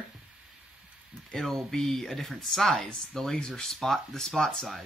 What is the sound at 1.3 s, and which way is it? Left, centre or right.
Speech, centre.